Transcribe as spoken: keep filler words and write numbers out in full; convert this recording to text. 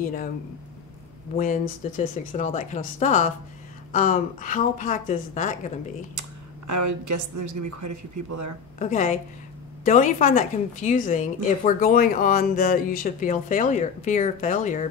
You know, win statistics and all that kind of stuff. Um, how packed is that gonna be? I would guess there's gonna be quite a few people there. Okay. Don't you find that confusing if we're going on the you should feel failure, fear failure?